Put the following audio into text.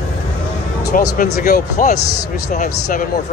12 spins to go, plus we still have 7 more.